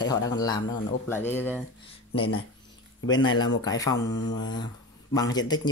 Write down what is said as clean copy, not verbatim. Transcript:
Thấy họ đang còn làm, nó còn úp lại cái nền này. Bên này là một cái phòng bằng diện tích.